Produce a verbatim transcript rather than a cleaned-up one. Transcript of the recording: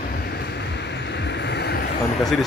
And you can see the